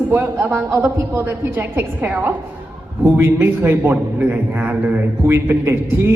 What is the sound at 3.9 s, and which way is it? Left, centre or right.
A woman's voice, right.